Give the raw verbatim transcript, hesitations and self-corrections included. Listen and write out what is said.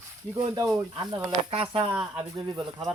কি কোন তা ওই? আন্না বলে কাঁচা আবি যাবি বলে খাবার।